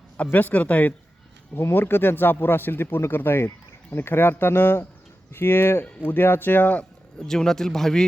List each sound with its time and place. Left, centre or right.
0.3 s speech: left
1.7 s speech: left
7.2 s speech: centre